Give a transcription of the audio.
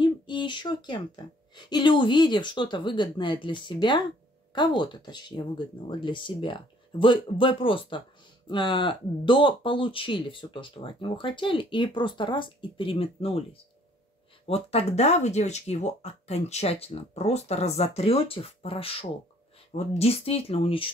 И еще кем-то. Или увидев что-то выгодное для себя, кого-то, точнее, выгодного для себя, вы просто дополучили все то, что вы от него хотели, и просто раз и переметнулись. Вот тогда вы, девочки, его окончательно просто разотрете в порошок. Вот действительно уничтожите.